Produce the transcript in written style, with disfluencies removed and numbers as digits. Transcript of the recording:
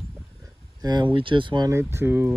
And we just wanted to